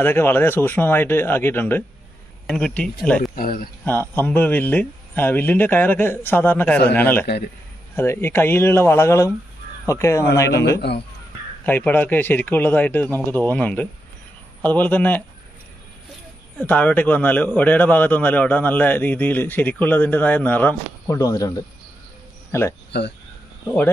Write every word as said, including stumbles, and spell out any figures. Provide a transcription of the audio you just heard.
അതൊക്കെ വളരെ സൂക്ഷ്മമായിട്ട് ആക്കിയിട്ടുണ്ട്. കുറ്റി അല്ലേ? അതെ അതെ. ആ, അമ്പ്, വില്ല്, ആ, വില്ലിന്റെ കയറൊക്കെ സാധാരണ കയറ് തന്നെയാണല്ലേ? കയറ്. അതെ. ഈ കയ്യിലുള്ള വളകളും ഒക്കെ നന്നായിട്ടുണ്ട്. ആ. കൈപ്പടമൊക്കെ ശരിക്കുള്ളതായിട്ട് നമുക്ക് തോന്നുന്നുണ്ട്. അതുപോലെ തന്നെ താഴോട്ടേക്ക് വന്നാൽ ഒടയുടെ ഭാഗത്ത് വന്നാലും ഒട നല്ല രീതിയിൽ ശരിക്കുള്ളതിന്റെതായ നിറം കൊണ്ടുവന്നിട്ടുണ്ട് അല്ലേ? അതെ. ഒട.